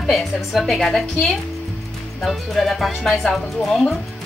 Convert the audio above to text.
Peça. Aí você vai pegar daqui, da altura da parte mais alta do ombro,